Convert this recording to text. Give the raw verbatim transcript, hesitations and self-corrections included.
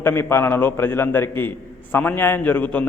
కూటమి పాలనలో ప్రజలందరికీ సమన్యాయం జరుగుతుందని.